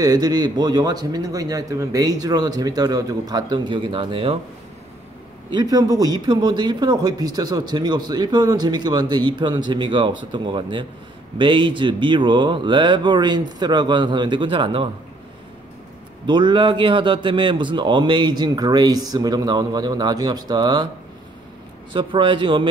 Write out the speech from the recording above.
애들이 뭐 영화 재밌는 거 있냐 했더니 메이즈 러너 재밌다 그래가지고 봤던 기억이 나네요. 1편 보고 2편 보는데 1편하고 거의 비슷해서 재미가 없어. 1편은 재밌게 봤는데 2편은 재미가 없었던 것 같네요. Maze, mirror, labyrinth라고 하는 단어인데 그건 잘 안 나와. 놀라게 하다 때문에 무슨 Amazing Grace 뭐 이런 거 나오는 거 아니고 나중에 합시다. Surprising,